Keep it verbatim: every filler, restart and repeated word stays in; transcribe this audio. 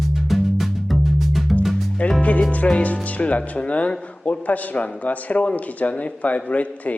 엘피 little a 수치를 낮추는 olpasiran과 새로운 기전의 fibrate.